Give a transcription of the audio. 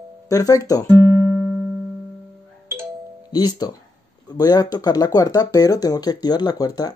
Perfecto. Listo. Voy a tocar la cuarta, pero tengo que activar la cuarta.